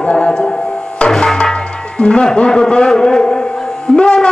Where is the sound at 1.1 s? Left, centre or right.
Centre.